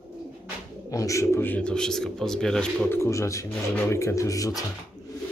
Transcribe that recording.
Muszę później to wszystko pozbierać, poodkurzać i może na weekend już wrzucę.